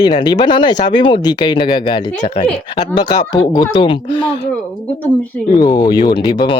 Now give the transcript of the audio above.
Di ba nanay, sabi mo di kayo nagagalit sa kanya. At baka po gutom. Gutom sila. Yun, di ba mga